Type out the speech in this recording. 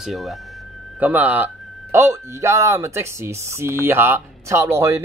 嘅。咁啊，好，而家啦，咁啊即時試下插落去。